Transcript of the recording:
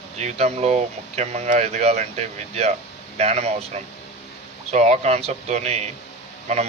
జీవితంలో ముఖ్యంగా ఎదగాలంటే విద్య, జ్ఞానం అవసరం. సో ఆ కాన్సెప్ట్తోని మనం.